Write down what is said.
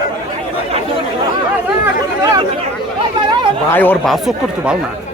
ভাই ওর বাসক করতে পারল না।